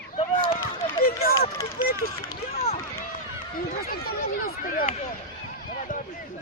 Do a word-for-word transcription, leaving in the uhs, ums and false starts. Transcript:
Давай! Дев'ятку витащив, як? Він просто в тому углу стояв. Давай, давай, ближе.